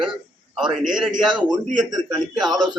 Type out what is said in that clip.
அவரை நேரடியாக ஒன்றியத்திற்கு அனுப்பி ஆலோசனை.